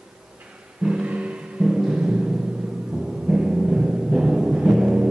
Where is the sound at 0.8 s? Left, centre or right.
Right.